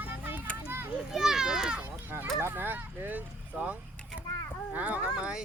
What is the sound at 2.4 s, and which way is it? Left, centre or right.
Speech, right.